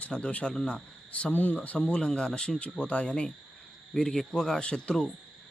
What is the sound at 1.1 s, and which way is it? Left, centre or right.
Speech, left.